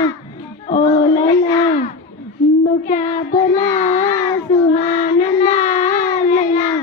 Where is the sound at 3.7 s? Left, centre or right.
Left.